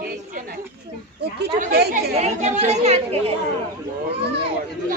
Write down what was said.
ও কিছু খেয়েছে।